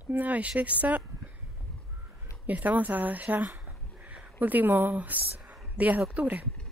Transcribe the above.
Una belleza. Y estamos allá, últimos días de octubre.